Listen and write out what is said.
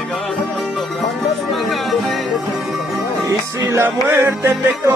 Y si la muerte te